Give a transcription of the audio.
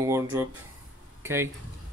Wardrobe K.